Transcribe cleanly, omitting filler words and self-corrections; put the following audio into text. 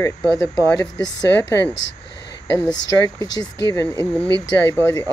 By the bite of the serpent, and the stroke which is given in the midday by the